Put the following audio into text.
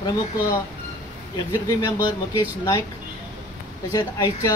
प्रमुख executive member Mukesh नायक, तशेंच आयच्या.